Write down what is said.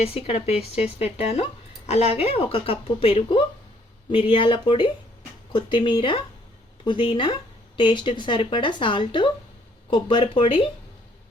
చేసి ఇక్కడ పేస్ట్ చేసి పెట్టాను. అలాగే ఒక కప్పు పెరుగు, మిరియాల పొడి, కొత్తిమీర, పుదీనా, టేస్ట్కి సరిపడా సాల్టు, కొబ్బరి పొడి.